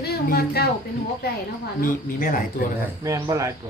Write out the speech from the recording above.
ลืมว่าเก้าเป็นหกได้เนาะพ่อเนาะ มีไม่หลายตัวเลยครับ แม่นบ่หลายตัว